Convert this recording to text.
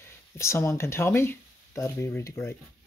If someone can tell me, that'd be really great.